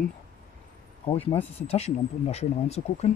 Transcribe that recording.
Brauche ich meistens eine Taschenlampe, um da schön reinzugucken.